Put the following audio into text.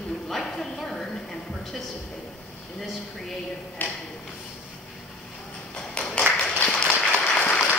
Who would like to learn and participate in this creative activity.